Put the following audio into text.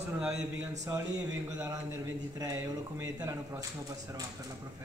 Sono Davide Biganzoli, vengo dall'Under 23 Eolo Kometa e l'anno prossimo passerò per la Professional.